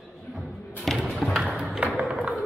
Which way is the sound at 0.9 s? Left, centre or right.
Centre.